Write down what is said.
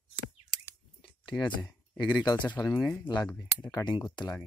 ঠিক আছে, এগ্রিকালচার ফার্মিংয়ে লাগবে, এটা কাটিং করতে লাগে।